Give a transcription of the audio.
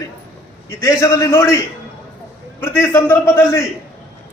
ಈ ದೇಶದಲ್ಲಿ ನೋಡಿ, ಪ್ರತಿ ಸಂದರ್ಭದಲ್ಲಿ.